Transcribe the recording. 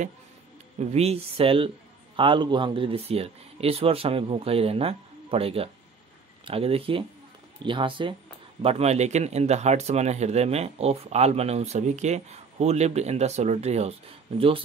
We shall all go hungry this year, इस वर्ष हमें भूखा ही रहना पड़ेगा। आगे देखिए यहाँ से, बट माने लेकिन, in the hearts माने हृदय में, ऑफ आल माने उन सभी के, who lived in the solitary house, जो।